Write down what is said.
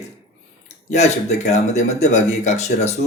या शब्दखेळामध्ये मध्यभागी एक अक्षर असून.